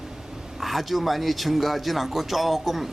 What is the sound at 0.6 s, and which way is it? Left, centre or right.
Speech, centre.